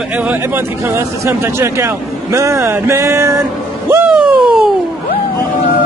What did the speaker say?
Everyone can come, let's just come to check out Madman. Woo!